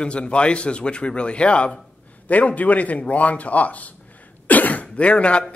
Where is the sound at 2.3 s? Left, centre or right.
Left.